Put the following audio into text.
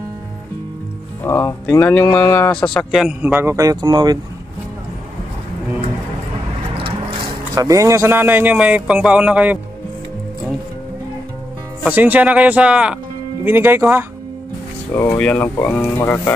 Oh, tingnan yung mga sasakyan bago kayo tumawid. Sabihin nyo sa nanay nyo may pangbaon na kayo. Pasensya na kayo sa ibinigay ko ha. So yan lang po ang makaka.